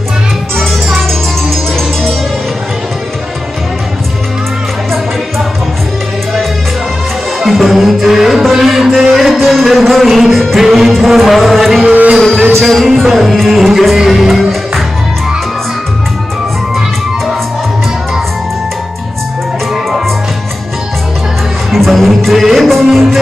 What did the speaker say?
बनते बनते दुल्हन प्रीत हमारी उलझन बन गई। बनते बनते।